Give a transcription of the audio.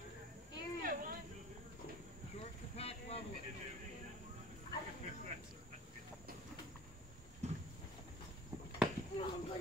Aaron. Short the pack, level it.